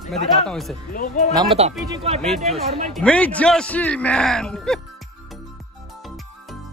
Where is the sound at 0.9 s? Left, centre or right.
Left.